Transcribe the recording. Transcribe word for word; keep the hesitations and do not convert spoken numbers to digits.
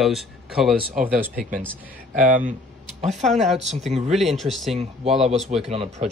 Those colors of those pigments. Um, I found out something really interesting while I was working on a project.